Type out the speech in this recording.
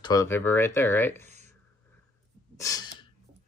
Toilet paper right there, right?